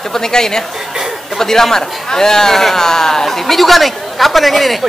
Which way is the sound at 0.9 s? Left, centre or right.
Centre.